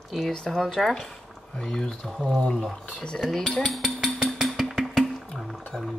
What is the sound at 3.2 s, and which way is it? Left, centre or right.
Speech, centre.